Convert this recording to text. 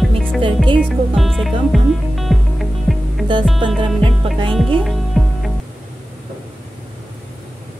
Mix करके इसको कम से कम हम 10-15 मिनट पकाएंगे।